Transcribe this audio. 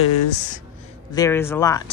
There is a lot.